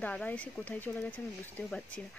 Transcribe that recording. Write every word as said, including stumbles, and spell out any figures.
দাদা এসে কোথায় চলে গেছে আমি বুঝতেও পারছি না।